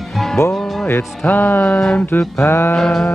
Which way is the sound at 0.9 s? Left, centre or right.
Left.